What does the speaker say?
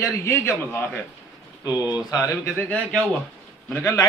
यार ये क्या मजाक है। तो सारे कहते हैं क्या हुआ, मैंने कहा।